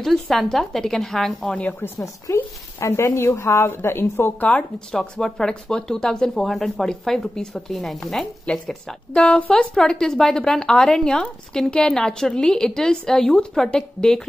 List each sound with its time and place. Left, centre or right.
0.0 s a woman's voice: centre
1.8 s speech: left
4.4 s speech: centre